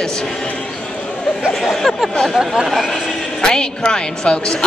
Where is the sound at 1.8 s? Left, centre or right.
Centre.